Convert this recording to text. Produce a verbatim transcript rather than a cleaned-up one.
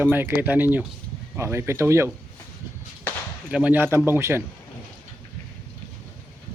Makikita ninyo. Oh, may pituya oh. Laman yata ang bangus yan.